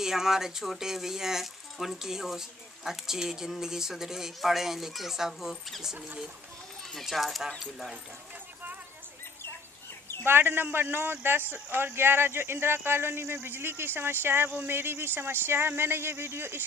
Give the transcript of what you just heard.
हमारे छोटे भी हैं, उनकी हो अच्छी ज़िंदगी सुधरे, पढ़े लिखे सब हो, इसलिए मैं चाहता हूँ कि लाइट आए। वार्ड नंबर 9, 10 और 11 जो इंदिरा कॉलोनी में बिजली की समस्या है वो मेरी भी समस्या है। मैंने ये वीडियो इस।